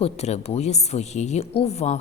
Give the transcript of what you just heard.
Потребує своєї уваги.